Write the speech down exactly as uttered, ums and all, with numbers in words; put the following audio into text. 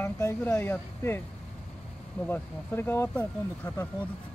さんかいぐらいやって伸ばします。それが終わったら今度片方ずつ。